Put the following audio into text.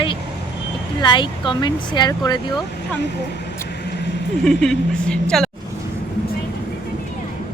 একটু like comment share করে দিও। Thank you. চলো।